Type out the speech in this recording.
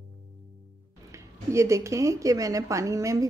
ये देखें कि मैंने पानी में।